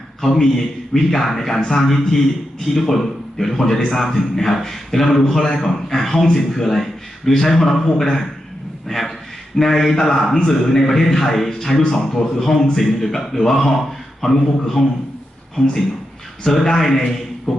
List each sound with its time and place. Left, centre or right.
0.2 s a man's voice: centre
16.6 s a man's voice: centre
17.5 s music: centre